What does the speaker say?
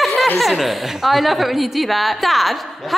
Isn't it? I love it when you do that. Dad,